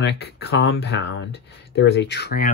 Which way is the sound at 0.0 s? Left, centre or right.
Left.